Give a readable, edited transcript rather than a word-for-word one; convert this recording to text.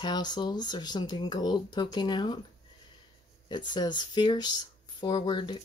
Tassels or something gold poking out. It says Fierce Forward.